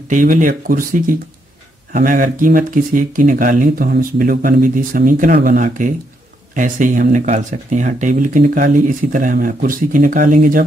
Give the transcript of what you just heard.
Table या कुर्सी की हमें अगर कीमत किसी एक की निकालनी तो हम इस विलोपन विधि समीकरण बना के ऐसे ही हम निकाल सकते हैं। यहाँ टेबल की निकाली, इसी तरह हम यहाँ कुर्सी की निकालेंगे। जब।